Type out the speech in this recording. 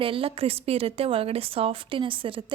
ಎಲ್ಲ ಕ್ರಿಸ್ಪಿ ಇರುತ್ತೆ, ಒಳಗಡೆ ಸಾಫ್ಟಿನೆಸ್ ಇರುತ್ತೆ.